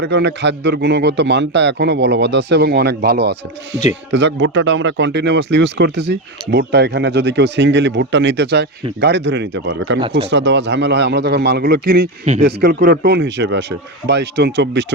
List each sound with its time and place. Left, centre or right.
0.0 s speech: right